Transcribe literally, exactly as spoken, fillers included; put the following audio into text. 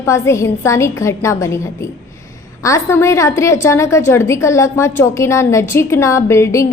પાસે હિંસાની ઘટના બની હતી. આ સમયે રાત્રે અચાનક જ અડધી કલાકમાં ચોકીના નજીકના બિલ્ડિંગ.